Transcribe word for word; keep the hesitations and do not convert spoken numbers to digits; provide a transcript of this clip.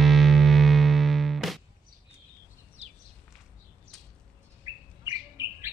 (no speech)